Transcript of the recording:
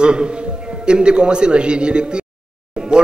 E m te kòmanse lan jeni elektrik, bòl.